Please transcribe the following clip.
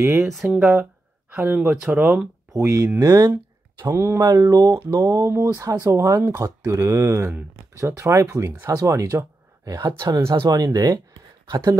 생각하는 것처럼 보이는 정말로 너무 사소한 것들은, 그죠? trifling, 사소한이죠. 예, 하찮은 사소한인데 같은.